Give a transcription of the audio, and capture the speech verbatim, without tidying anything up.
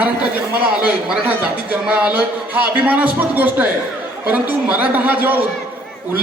महाराष्ट्रात जन्माला आलोय, मराठा जातीत जन्माला आलोय, हा अभिमानास्पद गोष्ट आहे. परंतु मराठा हा जेव्हा.